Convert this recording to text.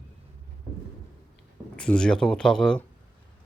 Üçüncü yataq otağı.